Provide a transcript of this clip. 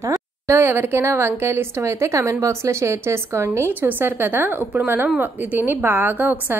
ఎవరికైనా వంకాయలు ఇష్టమైతే కమెంట్ బాక్స్లో షేర్ చేసుకోండి. చూసారు కదా, ఇప్పుడు మనం దీన్ని బాగా ఒకసారి